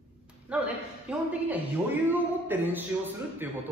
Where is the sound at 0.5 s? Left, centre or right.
Centre.